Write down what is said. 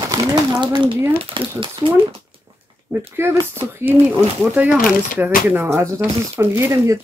Hier haben wir frisches Huhn mit Kürbis, Zucchini und roter Johannisbeere. Genau, also das ist von jedem hier.